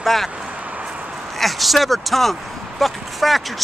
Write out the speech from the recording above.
Back, severed tongue, fucking fractured.